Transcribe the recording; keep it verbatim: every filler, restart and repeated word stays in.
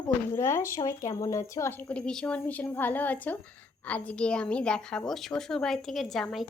বন্ধুরা, সবাই কেমন আছো? আশা করি ভীষণ ভীষণ ভালো আছো। আজকে আমি দেখাবো শ্বশুর বাড়ি থেকে জামাই।